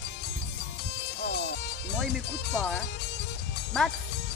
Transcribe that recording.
Oh, moi, il m'écoute pas, hein. Max.